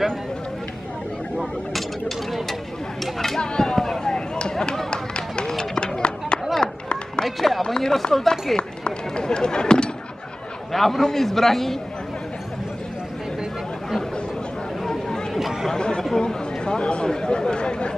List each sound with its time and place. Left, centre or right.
1.4 s a sound: centre
3.2 s speech: centre
4.9 s run: left
7.2 s speech: centre
7.6 s speech: centre
8.5 s speech: left
10.7 s speech: centre
14.9 s a sound: centre
15.3 s chatter: centre
16.2 s speech: left